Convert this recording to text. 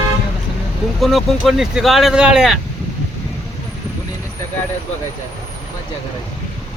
कुंकून कुंकून नुसती गाड्यात गाड्या. कुणी नुसत्या गाड्यात बघायच्या, मज्जा करायची.